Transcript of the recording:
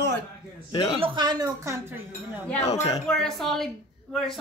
North. The Ilocano country. Yeah, Okay. We're a solid.